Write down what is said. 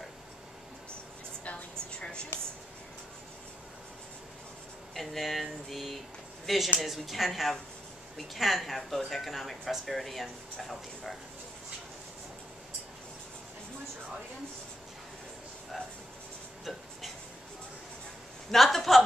Oops, my spelling is atrocious. And then the vision is we can have both economic prosperity and a healthy environment. And who is your audience? Not the public.